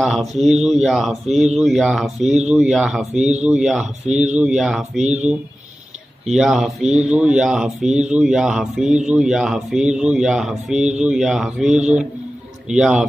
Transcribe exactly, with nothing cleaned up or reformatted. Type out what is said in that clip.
हफीज़ु या हफीज़ु या हफीज़ु या हफीज़ु या हफीज़ु या हफीज़ु या हफीज़ु या हफीज़ु या हफीज़ु या हफीज़ु या हफीज़ु या हफीज़ु या।